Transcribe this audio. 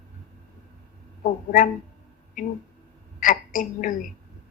ปู่รำเป็นขัดเต็มเลย